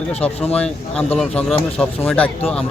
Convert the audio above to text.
সবসময় আন্দোলন সংগ্রামে সবসময় ডাকতো। আমরা।